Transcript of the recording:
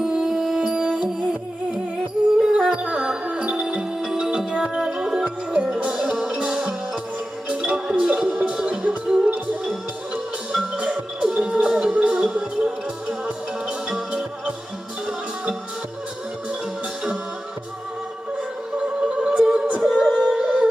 หน้าเมีย เปรียบพี่เป็นต้นลูกนะ พี่จะกลับมาไหม จะเชื่อ